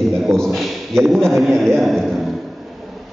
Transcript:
La cosa. Y algunas venían de antes también.